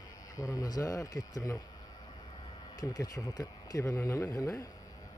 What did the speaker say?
شوفوا راه مازال كيتبناو كما كتشوفوا، كيبانوا لنا من هنايا.